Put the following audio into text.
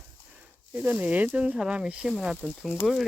이거는 예전 사람이 심어놨던 둥글레.